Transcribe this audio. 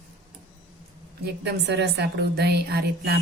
એકદમ સરસ આપણું દહીં આ રીતના.